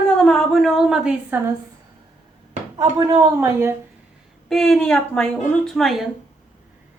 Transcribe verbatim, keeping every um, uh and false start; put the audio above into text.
Kanalıma abone olmadıysanız abone olmayı, beğeni yapmayı unutmayın.